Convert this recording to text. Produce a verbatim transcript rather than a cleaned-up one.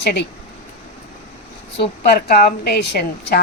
పచ్చడి, super combination.